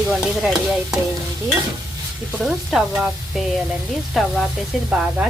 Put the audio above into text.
ఇదిగోండి, ఇది రెడీ అయిపోయింది. ఇప్పుడు స్టవ్ ఆఫ్ వేయాలండి. స్టవ్ ఆపేసి ఇది బాగా